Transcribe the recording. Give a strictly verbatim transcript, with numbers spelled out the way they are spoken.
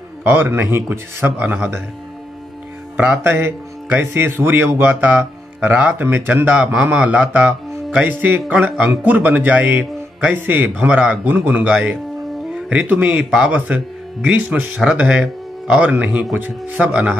और नहीं कुछ सब अनहद है। प्रातः कैसे सूर्य उगाता, रात में चंदा मामा लाता, कैसे कण अंकुर बन जाए, कैसे भंवरा गुनगुन गाए। ऋतु में पावस ग्रीष्म शरद है, और नहीं कुछ सब अनहद।